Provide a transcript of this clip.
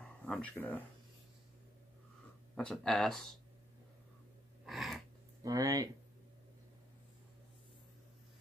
I'm just gonna... That's an S. Alright.